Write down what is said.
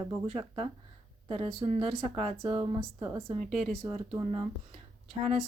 बघू शकता. तर सुंदर सकाळचं मस्त असं मी टेरेसवरतून छान असं.